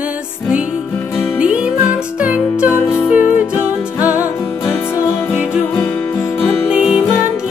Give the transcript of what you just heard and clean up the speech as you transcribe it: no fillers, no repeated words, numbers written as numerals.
Es nie. Niemand denkt und fühlt und handelt so wie du. Und niemand.